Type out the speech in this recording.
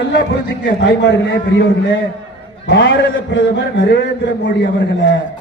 நல்லா புரிஞ்சுக்க தாய்மார்களே, பெரியோர்களே, பாரத பிரதமர் நரேந்திர மோடி அவர்களை.